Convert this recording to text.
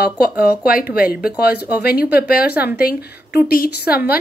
quite well, because when you prepare something to teach someone,